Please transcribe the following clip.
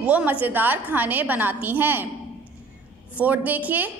वो मज़ेदार खाने बनाती हैं। फोर्थ देखिए।